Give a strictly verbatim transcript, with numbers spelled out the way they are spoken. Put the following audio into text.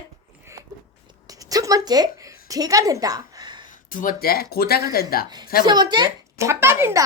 첫 번째, 개가 된다. 두 번째, 고자가 된다. 세 번째, 자빠진다.